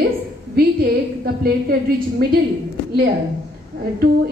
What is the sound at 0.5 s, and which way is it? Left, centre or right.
A woman's voice, right.